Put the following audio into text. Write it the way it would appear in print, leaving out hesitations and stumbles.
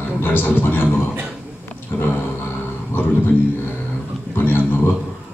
Doctor साहबले भनिहाल्नुभयो र अरूले पनि भनिहाल्नुभयो।